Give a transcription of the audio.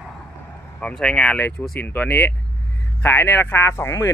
พร้อมใช้งานเลยชูสินตัวนี้ ขายในราคา